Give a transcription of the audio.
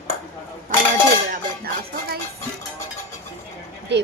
અને ઢેબરા બતાવશો ગાઈસ.